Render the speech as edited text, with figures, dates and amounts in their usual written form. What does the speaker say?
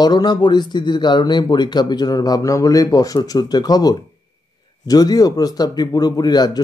Corona পরিস্থিতির কারণে পরীক্ষা পিছানোর ভাবনা বলে পর্ষদ সূত্রে খবর। যদিও প্রস্তাবটি পুরোপুরি রাজ্য।